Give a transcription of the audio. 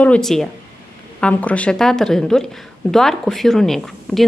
Soluție. Am croșetat rânduri doar cu firul negru. Din